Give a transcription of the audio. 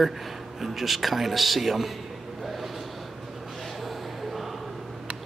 And just kind of see them.